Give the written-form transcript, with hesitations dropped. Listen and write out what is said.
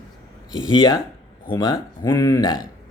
Hiya, huma, hunna.